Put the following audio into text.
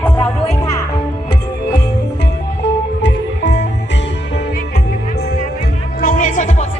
กับเราด้วยค่ะ โรงเรียนชนบท